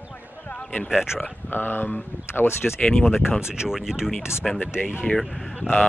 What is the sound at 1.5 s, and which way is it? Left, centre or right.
Speech, left.